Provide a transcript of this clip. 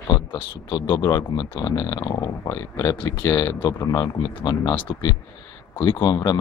Pa da su to dobro argumentovane replike, dobro argumentovani nastupi. Koliko vam vremena